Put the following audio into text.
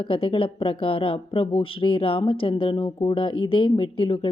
ಕಥೆಗಳ ಪ್ರಕಾರ ಪ್ರಭು ಶ್ರೀರಾಮಚಂದ್ರನು ಕೂಡ ಇದೇ ಮೆಟ್ಟಿಲುಗಳ.